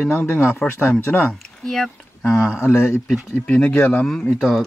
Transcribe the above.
Nang dinga first time chu na? Yep. Ale ipi na gel am, ito.